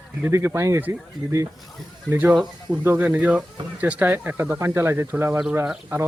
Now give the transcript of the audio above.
দিদিকে পাই গেছি। দিদি নিজ উদ্যোগে নিজ চেষ্টায় একটা দোকান চালাইছে ছোলা ভাটুরা আরও।